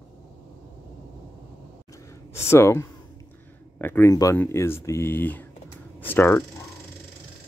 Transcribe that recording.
So that green button is the start.